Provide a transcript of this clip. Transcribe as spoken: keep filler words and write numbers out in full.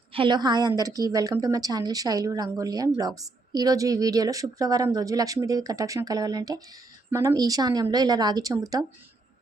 Hello hi అందరికీ, welcome to my channel Shailu Rangoli and blogs. ఈరోజు ఈ వీడియోలో శుక్రవారం రోజు లక్ష్మీదేవి కటాక్షం కలగాలంటే మనం ఈశాన్యంలో ఇలా రాగి చెంబుతో.